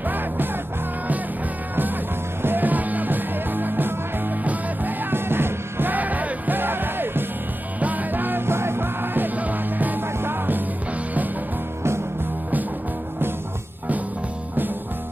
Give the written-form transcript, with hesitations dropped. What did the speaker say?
(no speech)